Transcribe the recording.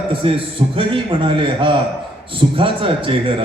तसे सुखही म्हणाले हा सुखाचा चेहरा.